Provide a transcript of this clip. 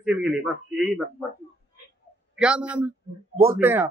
के लिए बस यही बात। क्या नाम बोलते हैं आप?